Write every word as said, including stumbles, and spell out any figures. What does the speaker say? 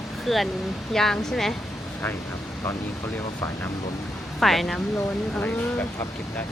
เขื่อนยางใช่ไหม ใช่ครับ ตอนนี้เขาเรียกว่าฝายน้ำล้น ฝายน้ำล้น อะไร อ๋อ แบบพับเก็บได้